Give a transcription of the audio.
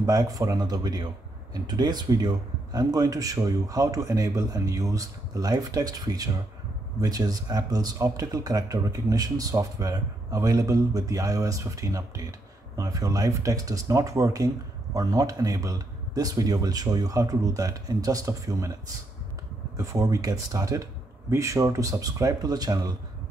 Back for another video. In today's video, I'm going to show you how to enable and use the LiveText feature, which is Apple's optical character recognition software available with the iOS 15 update. Now, if your LiveText is not working or not enabled, this video will show you how to do that in just a few minutes. Before we get started, be sure to subscribe to the channel.